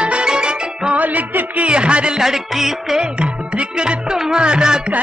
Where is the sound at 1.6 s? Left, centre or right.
Right.